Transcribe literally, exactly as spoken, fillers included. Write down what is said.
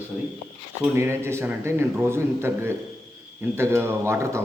వస్తుంది. సో నేనేం చేశానంటే, నేను రోజు ఇంత గ- ఇంత వాటర్ తాగుతాను.